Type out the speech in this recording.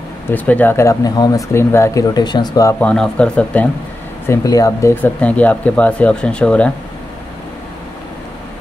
तो इस पर जाकर अपने होम स्क्रीन वगैरह की रोटेशंस को आप ऑन ऑफ कर सकते हैं। सिंपली आप देख सकते हैं कि आपके पास ये ऑप्शन शो हो रहा है।